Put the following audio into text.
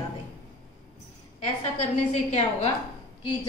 दें। ऐसा करने से क्या होगा कि